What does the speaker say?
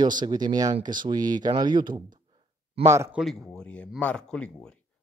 Seguitemi anche sui canali YouTube Marco Liguori e Marco Liguori.